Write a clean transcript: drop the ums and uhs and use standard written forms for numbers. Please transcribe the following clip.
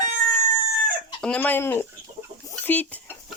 One mają fit.